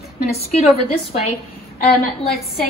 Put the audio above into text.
I'm gonna scoot over this way. Let's say